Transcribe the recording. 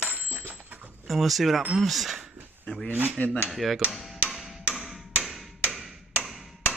And we'll see what happens. Are we in there? Yeah, go on.